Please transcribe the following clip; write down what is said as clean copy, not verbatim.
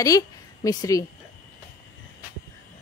Jadi Misri.